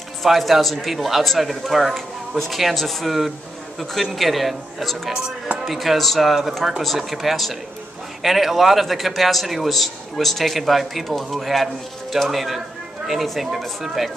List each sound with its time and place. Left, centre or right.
0.2 s a man's voice: centre